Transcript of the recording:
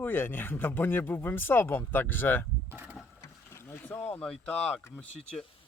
Nie? No bo nie byłbym sobą, także. No i co? No i tak, myślicie,